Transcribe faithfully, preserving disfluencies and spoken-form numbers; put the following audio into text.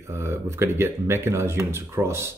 Uh, we've got to get mechanized units across.